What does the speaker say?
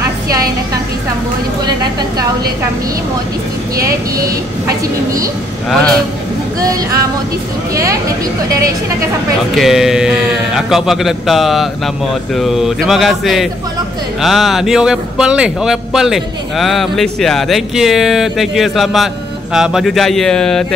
Asia yang datang ke Istanbul, jemputlah datang ke outlet kami, Moktis Turkiye di Hacimimi. Boleh Google Moktis Turkiye, nanti ikut direction akan sampai. Okey. Aku apa aku letak nama tu. Terima kasih. Support local. Ah, ni orang Perlis, orang Perlis. Ah, Malaysia. Thank you. Thank you. Selamat maju jaya.